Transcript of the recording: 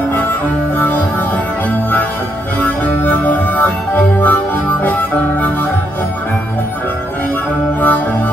(no speech)